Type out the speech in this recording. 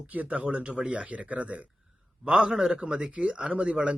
முக்கிய தகவல் என்று வெளியாகியிருக்கிறது. வாகன இறக்குமதிக்கு அனுமதி வழங்க.